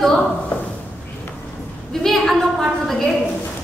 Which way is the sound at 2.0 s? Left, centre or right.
Centre.